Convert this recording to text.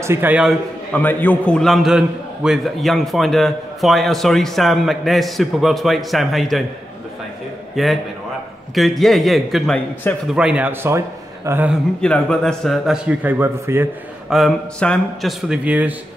TKO. I'm at York Hall, London with young fighter, Sam McNess, super welterweight. Sam, how you doing? Good, thank you. Yeah. Been all right. Good, yeah, good, mate. Except for the rain outside, you know, but that's UK weather for you. Sam, just for the viewers,